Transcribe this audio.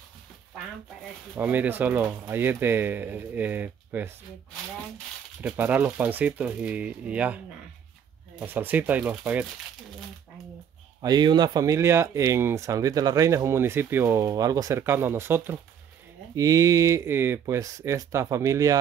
Pan para que Ah, mire, solo ahí es de pues preparar los pancitos y ya, la salsita y los espaguetis. Hay una familia en San Luis de la Reina, es un municipio algo cercano a nosotros. Y pues esta familia.